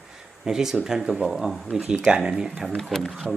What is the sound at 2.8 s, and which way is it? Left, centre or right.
Speech, centre.